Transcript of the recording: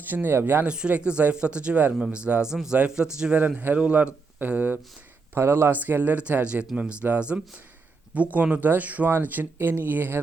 İçin yap. Yani sürekli zayıflatıcı vermemiz lazım. Zayıflatıcı veren hero'lar, paralı askerleri tercih etmemiz lazım. Bu konuda şu an için en iyi